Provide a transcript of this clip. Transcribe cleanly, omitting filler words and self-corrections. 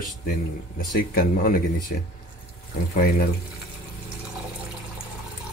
Then the second, mao na gini siya ang final.